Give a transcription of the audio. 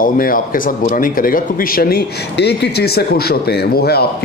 में आपके साथ बुरा नहीं करेगा, क्योंकि शनि एक ही चीज से खुश होते हैं, वो है आपकी।